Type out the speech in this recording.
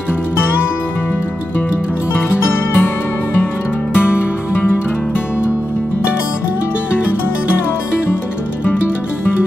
(no speech)